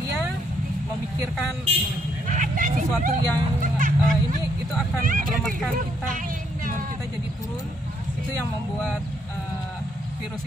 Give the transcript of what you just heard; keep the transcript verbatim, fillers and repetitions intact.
Memikirkan sesuatu yang uh, ini itu akan melemahkan kita, imun kita jadi turun. Itu yang membuat uh, virus.